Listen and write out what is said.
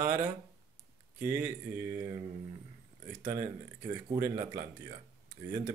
Ara que descubren la Atlántida. Evidentemente.